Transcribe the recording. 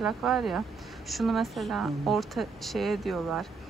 Var ya. Şunu mesela orta şeye diyorlar.